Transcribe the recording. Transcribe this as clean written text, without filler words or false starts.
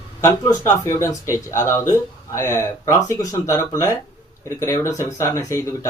Conclusion of evidence stage, அதாவது prosecution தரப்புல இருக்கிற எவிடன்ஸை விசாரணை செய்து விட்ட.